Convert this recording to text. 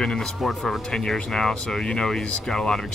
Been in the sport for over 10 years now, so you know he's got a lot of